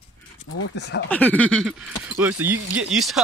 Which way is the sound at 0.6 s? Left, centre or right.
Left.